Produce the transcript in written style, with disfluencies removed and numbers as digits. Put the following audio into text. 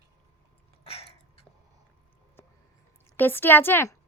Tasty আছে।